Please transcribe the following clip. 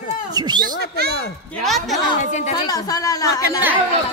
Llévatela. Llévatela. Se siente rico. Solo la, Porque mira.